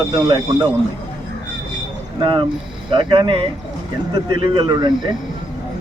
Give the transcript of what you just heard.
అర్థం లేకుండా ఉంది. నా కాకాని ఎంత తెలివిగలడంటే.